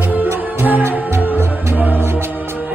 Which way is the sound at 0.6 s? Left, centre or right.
Right.